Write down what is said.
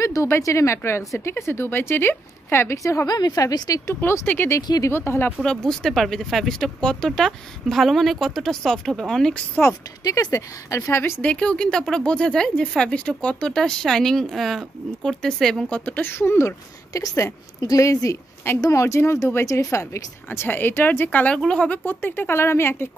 Dubai cherry ম্যাটেরিয়ালসের, ঠিক আছে? Dubai cherry ফ্যাব্রিক্সের হবে। আমি ফ্যাব্রিক্সটা একটু ক্লোজ থেকে দেখিয়ে দিব, তাহলে আপুরা বুঝতে পারবে যে ফ্যাব্রিক্সটা কতটা ভালো, মানে কতটা সফট হবে, অনেক সফট, ঠিক আছে? আর ফ্যাব্রিক্স দেখেও কিন্তু আপুরা বোঝা যায় যে ফ্যাব্রিক্সটা কতটা শাইনিং করতেছে এবং কতটা সুন্দর, ঠিক আছে? গ্লেজি, একদম original Dubai cherry fabrics. আচ্ছা, এটার যে কালারগুলো হবে প্রত্যেকটা কালার আমি এক এক